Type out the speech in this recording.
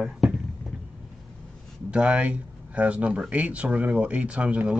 Die has number 8, so we're going to go 8 times in the